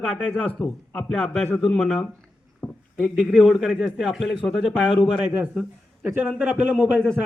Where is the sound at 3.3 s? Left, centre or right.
Centre.